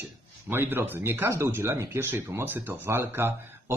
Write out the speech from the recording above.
Moi drodzy, nie każde udzielanie pierwszej pomocy to walka o